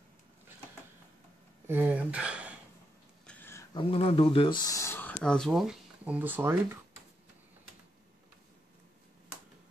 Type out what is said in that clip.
And I'm gonna do this as well on the side.